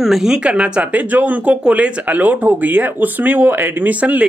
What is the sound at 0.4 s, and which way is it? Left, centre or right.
Speech, centre.